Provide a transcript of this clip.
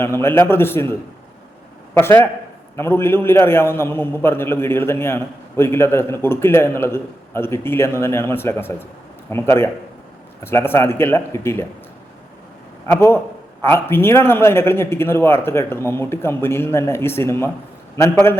നമ്മളെല്ലാം പ്രതീക്ഷിച്ചിരുന്നത്. പക്ഷേ നമ്മുടെ ഉള്ളിൽ അറിയാവുന്ന നമ്മൾ മുമ്പ് പറഞ്ഞിട്ടുള്ള വീഡിയോകൾ തന്നെയാണ്, ഒരിക്കലും അദ്ദേഹത്തിന് കൊടുക്കില്ല എന്നുള്ളത്, അത് കിട്ടിയില്ല എന്ന് തന്നെയാണ് മനസ്സിലാക്കാൻ സാധിച്ചത്. നമുക്കറിയാം, മനസ്സിലാക്കാൻ സാധിക്കില്ല, കിട്ടിയില്ല. അപ്പോൾ പിന്നീടാണ് നമ്മൾ അതിനേക്കാൾ ഞെട്ടിക്കുന്ന ഒരു വാർത്ത കേട്ടത്, മമ്മൂട്ടി കമ്പനിയിൽ നിന്ന് തന്നെ ഈ സിനിമ നൻപകൽ.